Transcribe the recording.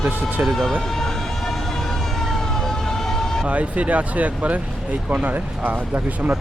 উদ্দেশ্যে ছেড়ে যাবে। এই সাইডে আছে একবারে এই কর্নারে জাকির সম্রাট।